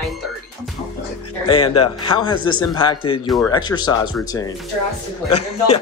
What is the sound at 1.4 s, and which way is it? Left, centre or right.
Speech, centre.